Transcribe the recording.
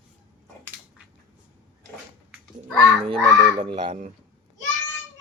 วันนี้มาดูหลานๆ